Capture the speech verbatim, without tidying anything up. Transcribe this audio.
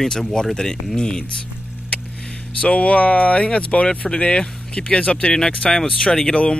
And water that it needs. So uh, I think that's about it for today. Keep you guys updated next time. Let's try to get a little